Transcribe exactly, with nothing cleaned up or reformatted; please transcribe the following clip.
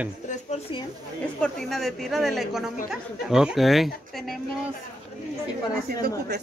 tres por cien. Es cortina de tira de la económica. Ok. Tenemos, si viene siendo cubre.